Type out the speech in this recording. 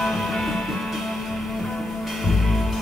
(no speech)